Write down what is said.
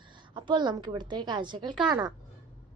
അപ്പോൾ നമുക്കിവിടുത്തെ കാഴ്ചകൾ കാണാം.